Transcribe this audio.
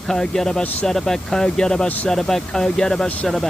카갸라바사라바 카갸라바사라바 카갸라바사라바.